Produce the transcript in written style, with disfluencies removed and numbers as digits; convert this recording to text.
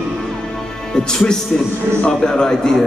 A twisting of that idea.